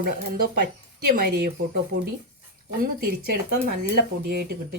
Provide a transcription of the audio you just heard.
എന്തോ പറ്റിയ മാതിരി കേട്ടോ പൊടി. ഒന്ന് തിരിച്ചെടുത്താൽ നല്ല പൊടിയായിട്ട് കിട്ടും.